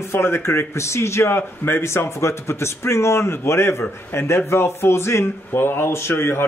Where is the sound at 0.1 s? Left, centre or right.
Left.